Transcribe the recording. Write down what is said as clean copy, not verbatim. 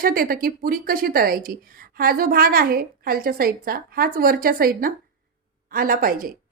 लक्षात येतं की पुरी कशी तळायची. हा जो भाग आहे खालच्या साईडचा हाच वरच्या साईडनं आला पाहिजे.